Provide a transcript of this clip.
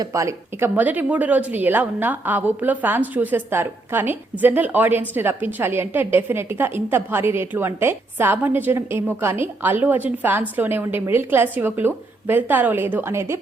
చెప్పాలి. ఇక మొదటి 3 రోజులు ఎలా ఉన్నా ఆ ఊపులో ఫ్యాన్స్ చూసేస్తారు. కానీ జనరల్ ఆడియన్స్ ని రప్పించాలి అంటే డెఫినెట్ గా ఇంత భారీ రేట్లు అంటే సామాన్య జనం ఏమో కానీ అల్లు అర్జున్ ఫ్యాన్స్ లోనే ఉండే మిడిల్ క్లాస్ యువకులు వెళ్తారో లేదో అనేది.